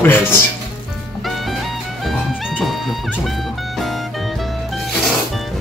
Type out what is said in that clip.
아, 진짜 맛있다. 진짜 맛있다.